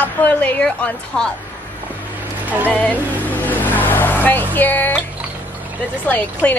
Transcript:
Upper layer on top. And then right here, they just like clean.